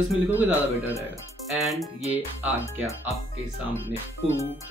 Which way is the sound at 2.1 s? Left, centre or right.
Centre.